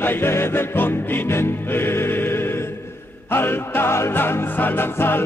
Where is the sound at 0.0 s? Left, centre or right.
Left.